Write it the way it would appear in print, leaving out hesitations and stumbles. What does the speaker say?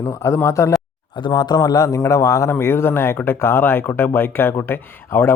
അതുമാത്രമല്ല, നിങ്ങളുടെ വാഹനം ഏത് തന്നെ ആയിക്കോട്ടെ, കാറായിക്കോട്ടെ, ബൈക്കായിക്കോട്ടെ, അവിടെ.